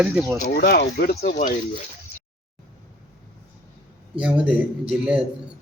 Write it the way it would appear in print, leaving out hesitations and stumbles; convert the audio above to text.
एवढा अवघडचं एरिया. यामध्ये जिल्ह्यात.